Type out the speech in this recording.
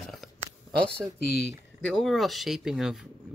Also, the overall shaping of